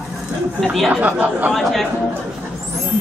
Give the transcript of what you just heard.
At the end of the whole project,